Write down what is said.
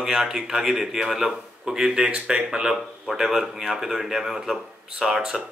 यहाँ ठीक ठाक ही देती है, मतलब क्योंकि they expect मतलब what ever, यहाँ पे तो इंडिया में मतलब 60-70।